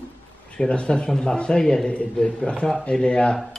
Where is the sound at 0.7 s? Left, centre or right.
Left.